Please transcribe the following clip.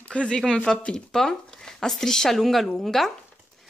Così come fa Pippo, a striscia lunga lunga.